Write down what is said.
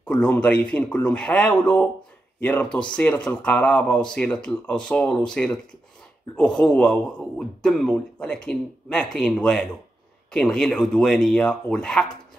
كلهم ظريفين، كلهم حاولوا يربطوا صلة القرابة وصلة الأصول وصلة الأخوة والدم، ولكن ما كاين والو، كاين غير العدوانية والحقد.